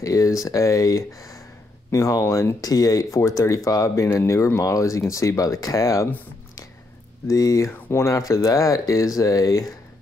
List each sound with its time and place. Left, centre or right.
0.0 s speech: left
7.2 s speech: left